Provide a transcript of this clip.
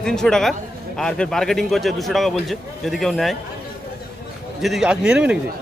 300 টাকা, আর ফের মার্কেটিং করছে 200 টাকা বলছে, যদি কেউ নেয়। যদি আজ নিয়ে নেবে নাকি?